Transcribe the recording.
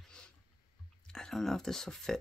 I don't know if this will fit.